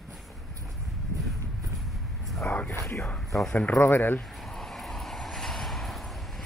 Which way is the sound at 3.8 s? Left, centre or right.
Left.